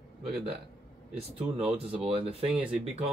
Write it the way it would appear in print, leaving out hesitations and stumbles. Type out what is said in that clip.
Look at that. It's too noticeable. And the thing is, it